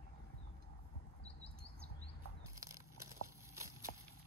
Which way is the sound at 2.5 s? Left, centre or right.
Centre.